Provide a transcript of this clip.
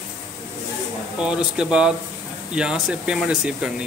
और उसके बाद यहाँ से पेमेंट रिसीव करनी।